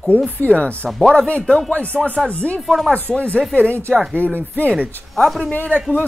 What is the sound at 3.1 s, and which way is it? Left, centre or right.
Speech, left.